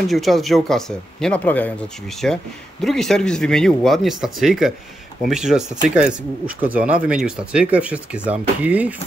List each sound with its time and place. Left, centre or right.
0.1 s speech: centre